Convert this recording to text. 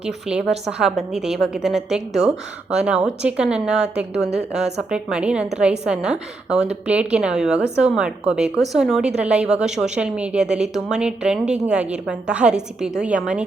Flavour ಸಹ ಬಂದಿದೆ. ಇವಾಗ ಇದನ್ನು ತೆಗೆದು ನಾವು ಚಿಕನನ್ನು ತೆಗೆದು ಒಂದು ಸಪ್ರೇಟ್ ಮಾಡಿ, ನಂತರ ರೈಸನ್ನು ಒಂದು ಪ್ಲೇಟ್ಗೆ ನಾವು ಇವಾಗ ಸರ್ವ್ ಮಾಡ್ಕೋಬೇಕು. ಸೊ ನೋಡಿದ್ರಲ್ಲ, ಇವಾಗ ಸೋಷಿಯಲ್ ಮೀಡಿಯಾದಲ್ಲಿ ತುಂಬಾ ಟ್ರೆಂಡಿಂಗ್ ಆಗಿರುವಂತಹ ರೆಸಿಪಿ ಇದು ಯಮನಿ.